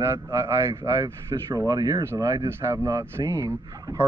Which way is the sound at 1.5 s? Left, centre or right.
Right.